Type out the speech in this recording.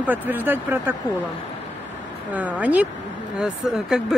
Подтверждать протоколом. Они как бы.